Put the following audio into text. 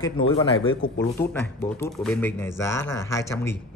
Kết nối con này với cục Bluetooth này, Bluetooth của bên mình này giá là 200.000.